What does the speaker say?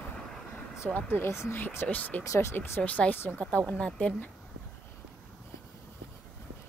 So at least exercise yung katawan natin.